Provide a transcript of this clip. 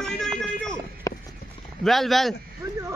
Well, well.